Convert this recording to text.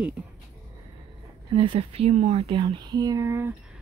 And there's a few more down here.